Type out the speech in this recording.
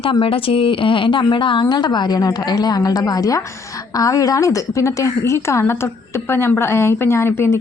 എന്റെ അമ്മയുടെ ആങ്ങളുടെ ഭാര്യയാണ് കേട്ടോ, ഇളയ ആങ്ങളുടെ ഭാര്യ. ആ വീടാണിത്. പിന്നെ ഈ കാണുന്ന തൊട്ടിപ്പം ഞാനിപ്പോൾ.